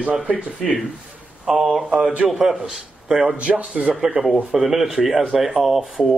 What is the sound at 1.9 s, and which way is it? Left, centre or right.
Speech, right.